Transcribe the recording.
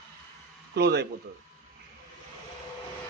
Close అయిపోతుంది.